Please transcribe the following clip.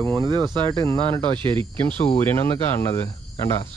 3 ദിവസമായിട്ട് ഇന്നാണ് കേട്ടോ ശരിക്കും സൂര്യനൊന്ന് കാണുന്നത്. കണ്ട,